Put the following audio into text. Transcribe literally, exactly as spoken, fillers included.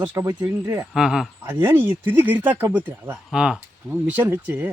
ಕಬ್ಬು ಐತಿ ರೀ. ಹಾಂ ಹಾಂ. ಅದೇನು ಈ ತುದಿ ಗರಿತಾ ಕಬ್ಬತ್ರಿ ಅದ. ಹಾಂ. ಮಿಷನ್ ಹಚ್ಚಿ.